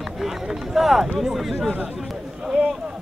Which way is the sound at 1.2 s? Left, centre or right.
Centre.